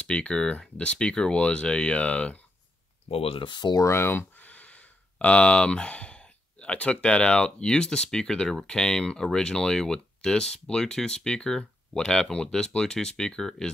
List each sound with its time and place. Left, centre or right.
0.0 s speech: left
3.8 s speech: left
4.4 s speech: left; by 13.7 s centre